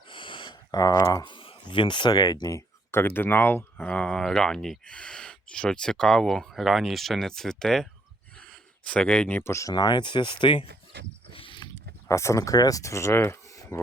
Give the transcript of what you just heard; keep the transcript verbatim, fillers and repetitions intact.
А, він середній, Кардинал а, ранній. Що цікаво, ранній ще не цвіте, середній починає цвісти, а Санкрест вже.